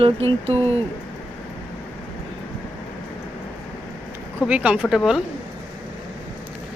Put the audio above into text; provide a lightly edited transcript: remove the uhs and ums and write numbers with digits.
কিন্তু খুবই কমফোর্টেবল।